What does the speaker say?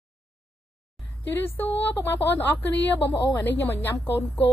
ជម្រាបសួរពុកម៉ែបងប្អូនទាំងអស់គ្នាបងប្អូនថ្ងៃនេះខ្ញុំមកញ៉ាំកូនគោ។